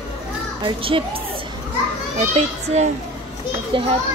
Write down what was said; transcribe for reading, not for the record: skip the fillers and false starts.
Our chips, our pizza, if they have.